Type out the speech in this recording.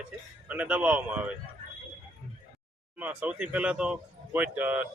છે અને દબાવવામાં આવે છે. એમાં સૌથી પહેલાં તો કોઈ